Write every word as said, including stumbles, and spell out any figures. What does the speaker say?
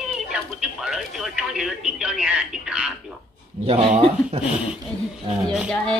Cho cô tiếp bỏ lấy cho trong gì tiếp cho nè, tiếp cả. Dạ. Giờ cho.